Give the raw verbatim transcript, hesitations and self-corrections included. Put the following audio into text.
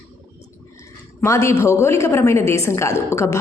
మాది భౌగోళికపరమైన దేశం కాదు, ఒక.